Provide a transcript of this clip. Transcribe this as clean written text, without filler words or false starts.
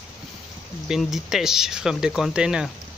Been detached from the container.